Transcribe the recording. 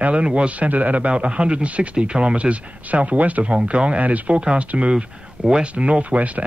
Ellen was centered at about 160 kilometers southwest of Hong Kong and is forecast to move west-northwest.